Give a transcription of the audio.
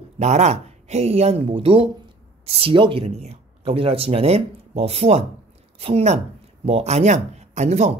나라, 헤이안 모두 지역 이름이에요. 그러니까 우리나라 치면은 뭐 수원, 성남, 뭐 안양, 안성.